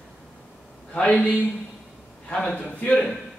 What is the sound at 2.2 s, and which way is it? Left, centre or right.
Speech, left.